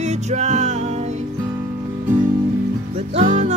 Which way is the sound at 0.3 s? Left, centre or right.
Right.